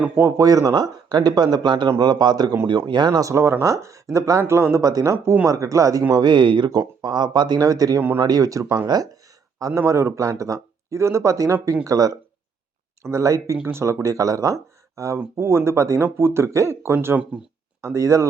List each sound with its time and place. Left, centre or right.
0.3 s speech: right
2.6 s speech: right
3.3 s speech: right
6.1 s speech: right
7.6 s speech: right
8.0 s speech: right
8.3 s speech: right
13.0 s speech: right
15.4 s speech: right